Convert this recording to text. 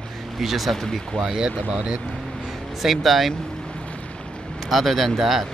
You just have to be quiet about it. Same time, other than that,